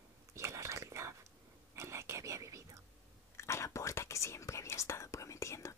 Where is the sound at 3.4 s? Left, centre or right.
Left.